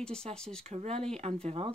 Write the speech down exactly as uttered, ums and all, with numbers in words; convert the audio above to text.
Predecessors Corelli and Vivaldi.